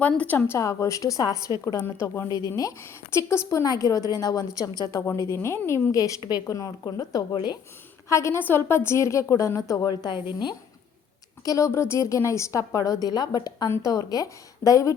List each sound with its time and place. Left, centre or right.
0.2 s a woman's voice: left
1.8 s a woman's voice: left
2.3 s a woman's voice: left
3.1 s a woman's voice: left
3.6 s a woman's voice: left
5.0 s a woman's voice: left
8.1 s a woman's voice: left
8.4 s a woman's voice: left
11.4 s a woman's voice: left
13.7 s a woman's voice: left